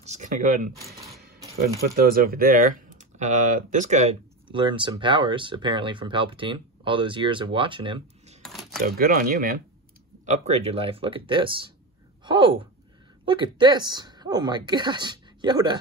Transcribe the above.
Just gonna go ahead and put those over there. This guy learned some powers, apparently, from Palpatine, all those years of watching him. So good on you, man. Upgrade your life. Look at this. Oh, look at this. Oh my gosh, Yoda.